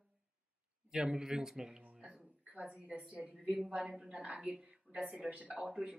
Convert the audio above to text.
Ja, mit Bewegungsmelder, genau. Ja. Also quasi, dass der die Bewegung wahrnimmt und dann angeht. Und das hier leuchtet auch durch.